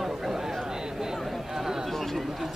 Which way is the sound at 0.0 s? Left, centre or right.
Centre.